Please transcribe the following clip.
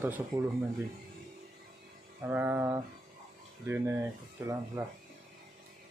Atau 10 mungkin. Karena beliau ini kebetulan adalah.